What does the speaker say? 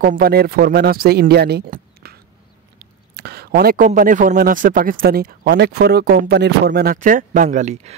কোম্পানির ফোরম্যান হচ্ছে ইন্ডিয়ানি, অনেক কোম্পানির ফোরম্যান হচ্ছে পাকিস্তানি, অনেক কোম্পানির ফোরম্যান হচ্ছে বাঙালি।